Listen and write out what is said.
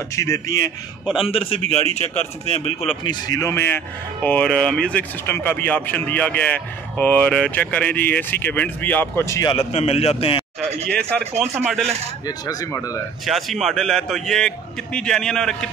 अच्छी देती हैं। और अंदर से भी गाड़ी चेक कर सकते हैं, बिल्कुल अपनी सीलों में है। और म्यूज़िक सिस्टम का भी ऑप्शन दिया गया है। और चेक करें जी, एसी के विंड्स भी आपको अच्छी हालत में मिल जाते हैं। ये सर कौन सा मॉडल है? ये 86 मॉडल है। 86 मॉडल है। तो ये कितनी जेन्युइन है और?